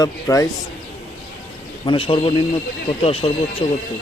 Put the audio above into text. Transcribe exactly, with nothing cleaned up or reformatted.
Price মানে সর্বনিম্ন কত আর সর্বোচ্চ কত?